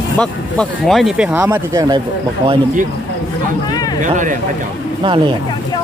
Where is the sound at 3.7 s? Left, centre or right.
Centre.